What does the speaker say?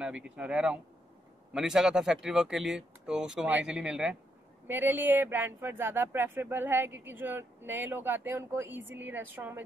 मैं अभी किचनर रह रहा हूँ। मनीषा का था फैक्ट्री वर्क के लिए, तो उसको वहाँ इजीली मिल रहे हैं। मेरे लिए ब्रैंटफोर्ड ज़्यादा प्रेफरेबल है क्योंकि जो नए लोग आते हैं उनको इजीली रेस्टोरेंट में।